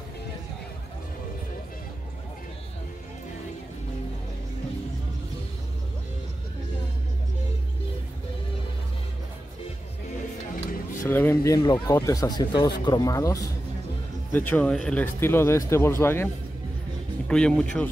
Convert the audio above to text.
Se le ven bien locotes, así todos cromados. De hecho, el estilo de este Volkswagen incluye muchos